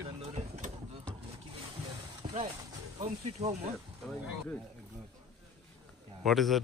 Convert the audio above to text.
Right. Home sweet home, huh? What is that?